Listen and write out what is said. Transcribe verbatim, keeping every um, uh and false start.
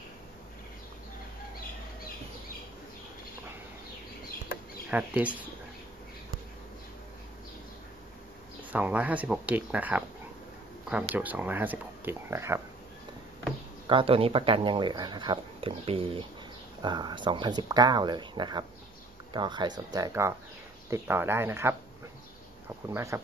ฮาร์ดดิสก์ สองร้อยห้าสิบหกกิกนะครับ ความจุ สองร้อยห้าสิบหก กิกนะครับ ก็ตัวนี้ประกันยังเหลือนะครับ ถึงปี สองพันสิบเก้า เลยนะครับ ก็ใครสนใจก็ติดต่อได้นะครับ ขอบคุณมากครับ